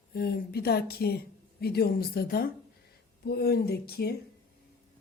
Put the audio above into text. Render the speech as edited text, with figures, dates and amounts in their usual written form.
Bir dahaki videomuzda da bu öndeki.